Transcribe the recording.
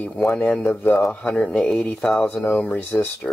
One end of the 180,000 ohm resistor.